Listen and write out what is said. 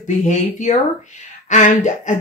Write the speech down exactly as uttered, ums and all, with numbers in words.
Behavior. And uh,